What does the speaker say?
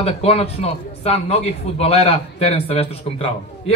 Konačno san mnogih fudbalera, teren sa veštačkom travom.